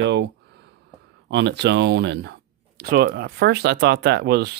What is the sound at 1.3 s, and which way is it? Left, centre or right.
Speech, right.